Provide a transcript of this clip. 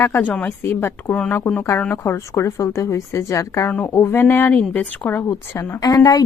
টাকা জমাইছি, বাট কোনো না কোনো কারণে খরচ করে ফেলতে হয়েছে, যার কারণে ওভেনে আর ইনভেস্ট করা হচ্ছে না। And I